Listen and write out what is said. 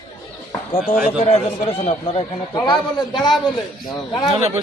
কত লোকের আয়োজন করেছেন আপনারা এখানে? দাঁড়া বলে, দাঁড়া বলে।